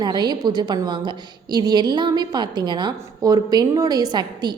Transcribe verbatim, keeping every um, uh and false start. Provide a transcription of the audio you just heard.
நிறைய பூஜை பண்ணுவாங்க. இது எல்லாமே பார்த்திங்கன்னா ஒரு பெண்ணுடைய சக்தி.